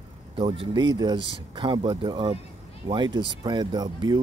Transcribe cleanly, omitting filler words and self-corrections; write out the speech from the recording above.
Those leaders covered up widespread abuse.